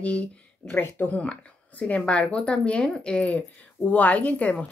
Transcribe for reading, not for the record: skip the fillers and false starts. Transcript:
Allí restos humanos. Sin embargo, también hubo alguien que demostró